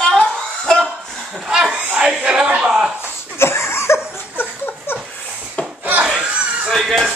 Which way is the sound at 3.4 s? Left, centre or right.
Left.